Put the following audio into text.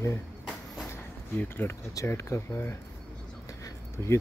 है। ये एक लड़का चैट कर रहा है। तो ये।